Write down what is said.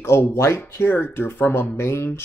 A white character from a